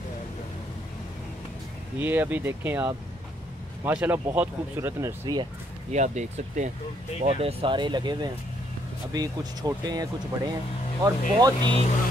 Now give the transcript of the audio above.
ये अभी देखें आप, माशाल्लाह बहुत खूबसूरत नर्सरी है। ये आप देख सकते हैं, पौधे सारे लगे हुए हैं। अभी कुछ छोटे हैं, कुछ बड़े हैं और बहुत ही।